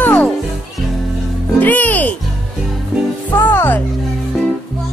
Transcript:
2, 3, 4.